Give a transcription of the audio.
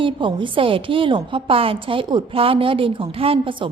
มีผงวิเศษที่หลวงพ่อปานใช้อุดพระเนื้อดินของท่านผสม